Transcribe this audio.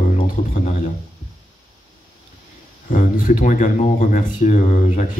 L'entrepreneuriat. Nous souhaitons également remercier Jacques.